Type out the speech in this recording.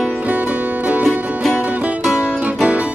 (no speech)